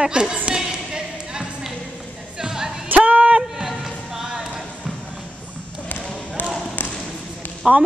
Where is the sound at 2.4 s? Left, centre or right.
Centre.